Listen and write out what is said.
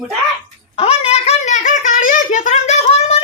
હવે નેકર નેકર કાઢીએ ખેતરમાં જા.